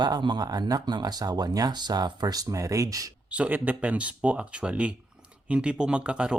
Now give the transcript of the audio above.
Ang mga anak ng asawa niya sa first marriage? So it depends po actually. Hindi po magkakaroon